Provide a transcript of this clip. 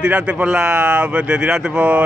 Tirarte por.